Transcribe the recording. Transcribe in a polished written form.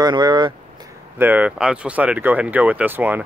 There, I just decided to go ahead and go with this one.